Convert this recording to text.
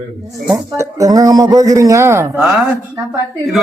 எங்கங்கம்மா போய்க்கிறீங்க? இது.